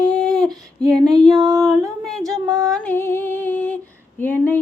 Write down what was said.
எனையாளும் எஜமானே, என்னை.